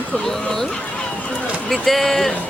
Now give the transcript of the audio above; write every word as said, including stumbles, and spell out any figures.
Kullanalım. Bir de.